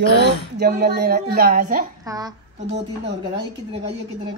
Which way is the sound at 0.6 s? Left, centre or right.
Right.